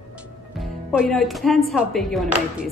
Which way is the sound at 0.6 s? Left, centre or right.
Centre.